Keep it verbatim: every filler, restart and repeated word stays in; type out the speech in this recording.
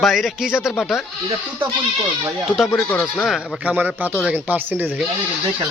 ভাই, এটা কি জাতের পাটা? এটা তুতাপুরি ক্রস ভাইয়া। তোতাপুরি ক্রস না? আবার খামারের পাতাও দেখেন, পার্সেন্টেজ দেখেন। এই দেখেন, দেখেন।